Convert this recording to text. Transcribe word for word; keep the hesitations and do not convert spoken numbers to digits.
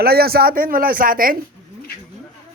Wala yan sa atin? Wala sa atin?